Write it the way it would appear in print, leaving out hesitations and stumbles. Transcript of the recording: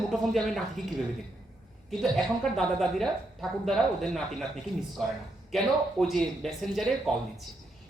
মুঠোফোন দিয়ে আমি নাতিকে কীভাবে দেখব? কিন্তু এখনকার দাদা দাদিরা, ঠাকুরদারা ওদের নাতি নাতনিকে মিস করে না। কেন? ওই যে মেসেঞ্জারে কল দিচ্ছে।